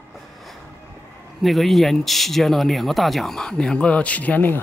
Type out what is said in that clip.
那个一年期间呢，两个大奖嘛，两个7天那个。